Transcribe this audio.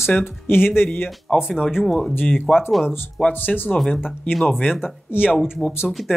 E renderia ao final de 4 anos 490,90. E a última opção que